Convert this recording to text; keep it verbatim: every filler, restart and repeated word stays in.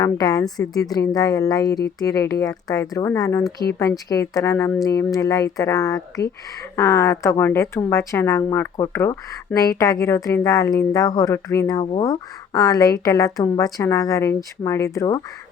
Dance ಇದ್ದಿದ್ದರಿಂದ ಎಲ್ಲ ಈ ರೀತಿ ರೆಡಿ ಆಗ್ತಾಯಿದ್ರು. ನಾನೊಂದು ಕೀ ಬಂಚ್ಗೆ ಈ ಥರ ನಮ್ಮ ನೇಮ್ನೆಲ್ಲ ಈ ಥರ ಹಾಕಿ ತಗೊಂಡೆ. ತುಂಬ ಚೆನ್ನಾಗಿ ಮಾಡಿಕೊಟ್ರು. ನೈಟ್ ಆಗಿರೋದ್ರಿಂದ ಅಲ್ಲಿಂದ ಹೊರಟ್ವಿ ನಾವು. ಲೈಟೆಲ್ಲ ತುಂಬ ಚೆನ್ನಾಗಿ ಅರೇಂಜ್ ಮಾಡಿದರು.